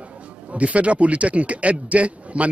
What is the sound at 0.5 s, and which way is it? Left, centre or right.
A man's voice, right.